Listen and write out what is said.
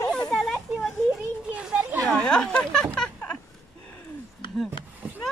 Ta läks niimoodi ringi ümber. Ja.